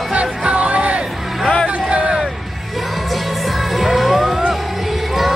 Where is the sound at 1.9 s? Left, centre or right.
Right.